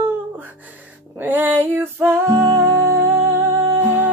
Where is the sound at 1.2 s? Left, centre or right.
Right.